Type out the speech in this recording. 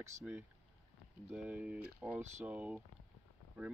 Me. They also